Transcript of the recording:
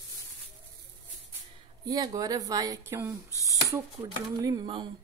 E agora vai aqui um suco de um limão.